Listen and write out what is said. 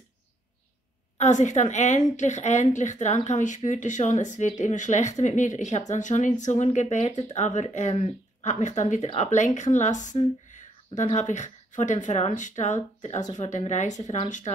Als ich dann endlich, endlich dran kam, ich spürte schon, es wird immer schlechter mit mir. Ich habe dann schon in Zungen gebetet, aber habe mich dann wieder ablenken lassen. Und dann habe ich vor dem Veranstalter, also vor dem Reiseveranstalter,